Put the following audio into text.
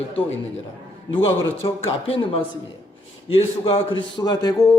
또 있느니라. 누가 그렇죠? 그 앞에 있는 말씀이에요. 예수가 그리스도가 되고.